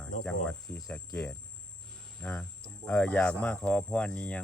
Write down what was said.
จังหวัดศรีสะเกษนะ อยากมาขอพรอิหยัง